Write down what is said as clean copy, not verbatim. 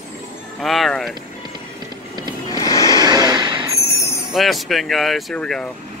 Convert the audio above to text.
All right. Last spin, guys. Here we go.